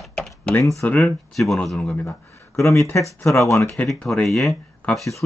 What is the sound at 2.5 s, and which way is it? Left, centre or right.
Speech, left.